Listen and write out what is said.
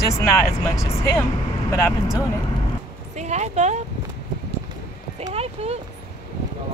Just not as much as him, but I've been doing it. Say hi, bub. Say hi, Poop.